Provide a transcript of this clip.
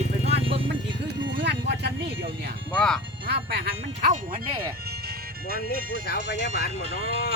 ไปนอนเบิ่งมันสิคืออยู่เฮือนว่าซั่นนี่เดี๋ยวเนี่ย บ่ ถ้าไปหันมันเช่าหันเด้ บ่มีผู้สาวพยาบาลหมดเนาะ